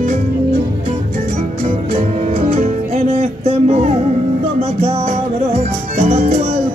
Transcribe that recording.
En este mundo macabro, cada cual.